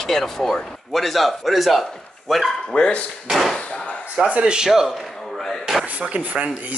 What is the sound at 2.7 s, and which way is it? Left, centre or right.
Speech, left.